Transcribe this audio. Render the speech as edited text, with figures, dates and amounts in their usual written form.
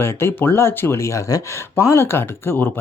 பேட்டை, பொள்ளாச்சி வழியாக பாலக்காட்டுக்கு ஒரு